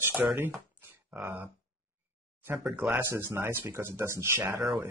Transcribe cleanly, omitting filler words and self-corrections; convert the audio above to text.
Sturdy. Tempered glass is nice because it doesn't shatter.